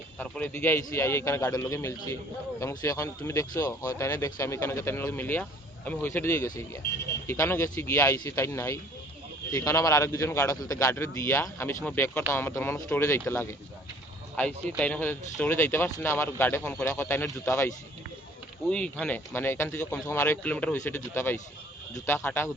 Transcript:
তারপরে এদিকে আইছি, আই এখানে গার্ডের লগে মিলছি। আমি বলছি, এখন তুমি দেখছো? হয়, তাই দেখছো। আমি এখানে তাই লগে মিলিয়া আমি হইসেট দিয়ে গেছি গিয়া, এখানেও গেছি, গিয়া আইছি, তাই নাই। সেখানে আমার আরেক দুজন গার্ড আসলে, গার্ডের দিয়া আমি সময় ব্যাক করতাম, আমার ধর্ম স্টোরে যাইতে লাগে। আইছি, তাই স্টোরে যাইতে পারছি না। আমার গার্ডে ফোন করে, তাই জুতা পাইছি ওইখানে, মানে এখান থেকে কমসে কম আরো 1 কিলোমিটার হয়েছে, জুতা পাইছি, জুতা খাটা।